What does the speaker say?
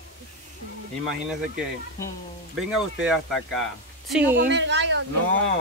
Imagínese que venga usted hasta acá. Sí. No.